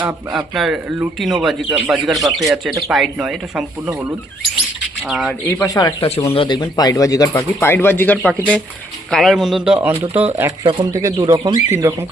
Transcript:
আপনার লুটিনো বাজিগার পাখি আছে, এটা পাইড নয়, এটা সম্পূর্ণ হলুদ। আর এই পাশে আরেকটা আছে বন্ধুরা, দেখবেন পাইড বাজিগার পাখি। পাইড বাজিগার পাখিতে কালার বন্ধুরা অন্তত একরকম থেকে দু রকম তিন রকম।